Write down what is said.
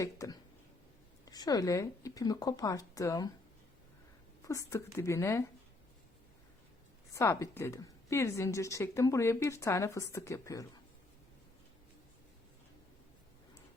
Çektim. Şöyle ipimi koparttım. Fıstık dibine sabitledim. Bir zincir çektim. Buraya bir tane fıstık yapıyorum.